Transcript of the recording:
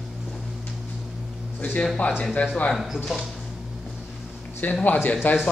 所以先化简再算，不错。先化简再算。